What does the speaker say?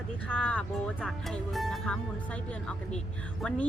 สดีค่ะโบจากไทยเวิร์มนะคะมูลไส้เดือนออร์แกนิก วันนี้